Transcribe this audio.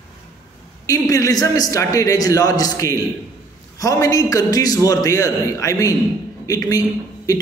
Imperialism started as large scale. How many countries were there? I mean, it